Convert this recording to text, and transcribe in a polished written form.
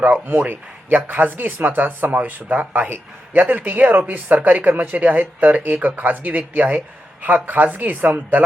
मोरे या खाजगी इसमाचा समावेश सुद्धा आहे. यातील तिघे आरोपी सरकारी कर्मचारी आहेत, तर एक खाजगी व्यक्ती आहे. हा खाजगी इसम.